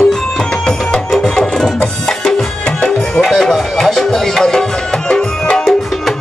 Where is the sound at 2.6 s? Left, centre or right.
Centre.